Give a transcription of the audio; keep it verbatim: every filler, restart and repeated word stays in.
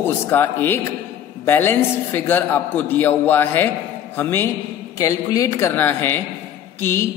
उसका एक balance figure आपको दिया हुआ है। हमें कैलकुलेट करना है कि।